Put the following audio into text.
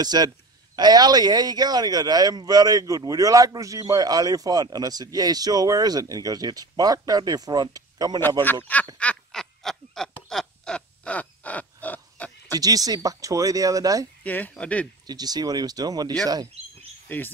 I said, hey, Ali, how you going? He goes, I am very good. Would you like to see my elephant? And I said, yeah, sure. Where is it? And he goes, it's parked out the front. Come and have a look. Did you see Bak Choi the other day? Yeah, I did. Did you see what he was doing? What did he say? He's